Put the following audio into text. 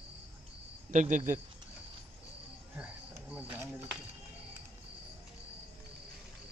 देख, देख, देख। मैं जान ले।